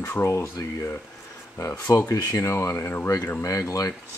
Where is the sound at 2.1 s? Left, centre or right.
Left.